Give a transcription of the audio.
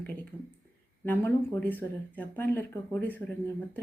கிடைக்கும். நம்மளும் கோடீஸ்வரர். ஜப்பானில் இருக்க கோடீஸ்வரங்க மாத்திரம்.